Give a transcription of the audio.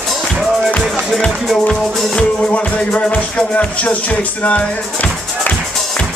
All right, ladies and gentlemen, you know we're all gonna groove. We want to thank you very much for coming out to Just Jake's tonight.